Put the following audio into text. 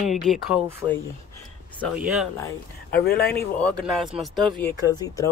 To get cold for you. So yeah, like I really ain't even organized my stuff yet because he throw.